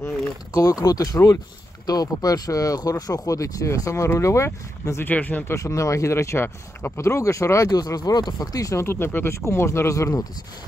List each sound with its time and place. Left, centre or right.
0.6 s speech: left
5.0 s speech: left
5.5 s speech: left
8.8 s speech: left